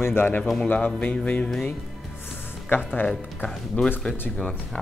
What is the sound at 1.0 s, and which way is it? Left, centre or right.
Music, left.